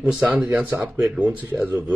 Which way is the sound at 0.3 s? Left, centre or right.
Right.